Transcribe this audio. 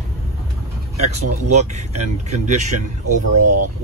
Excellent look and condition overall.